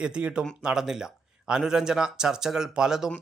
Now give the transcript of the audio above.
എത്തിയിട്ടും നടന്നില്ല. അനുരഞ്ജന ചർച്ചകൾ പലതും.